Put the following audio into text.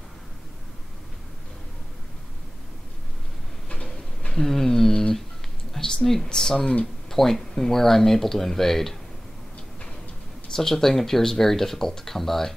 I just need some point where I'm able to invade. Such a thing appears very difficult to come by.